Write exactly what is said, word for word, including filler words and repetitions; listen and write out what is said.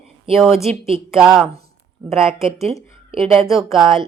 യോജിപ്പിക്കാം. ബ്രാക്കറ്റിൽ ഇടതുകാൽ.